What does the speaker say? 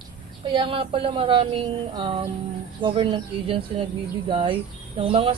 Kaya nga pala maraming government agency nagbibigay ng mga